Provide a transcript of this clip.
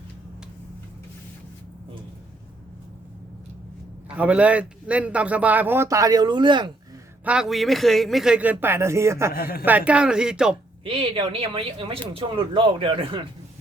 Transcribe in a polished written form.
นี่ เอาไปเลยเล่นตามสบายเพราะว่าตาเดียวรู้เรื่อง ภาควีไม่เคยเกิน 8 นาที 8-9 นาทีจบ พี่เดี๋ยวนี้ยังไม่ถึงช่วงหลุดโลกเดี๋ยว